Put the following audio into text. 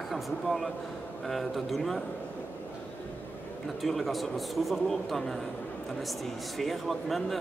Gaan voetballen, dat doen we. Natuurlijk, als het wat stroever loopt, dan is die sfeer wat minder.